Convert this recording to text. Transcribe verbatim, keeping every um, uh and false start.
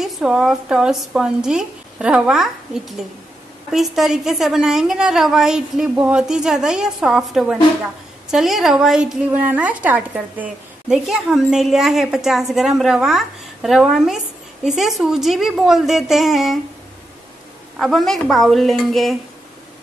Soft और spongy रवा इडली। आप इस तरीके से बनाएंगे ना रवा इडली, बहुत ही ज़्यादा ये सॉफ्ट बनेगा। चलिए रवा इडली बनाना स्टार्ट करते हैं। देखिए हमने लिया है पचास ग्राम रवा। रवा मीन्स इसे सूजी भी बोल देते हैं। अब हम एक बाउल लेंगे।